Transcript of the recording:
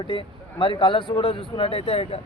మరి కలర్స్ కూడా చూసుకున్నట్టయితే.